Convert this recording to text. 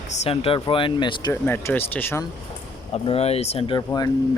Centre point metro station. আপনারা এই centre point.